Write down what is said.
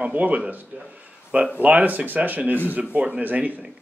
On board with this. But line of succession is as important as anything.